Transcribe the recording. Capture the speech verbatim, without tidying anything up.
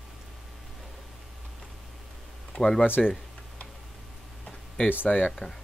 ¿Cuál va a ser? Esta de acá.